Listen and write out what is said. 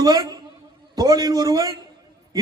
ஒருவன், தோளில் ஒருவன்.